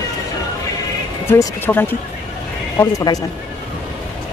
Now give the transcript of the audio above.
Victoria's Secret 12.90. All this is for guys, man.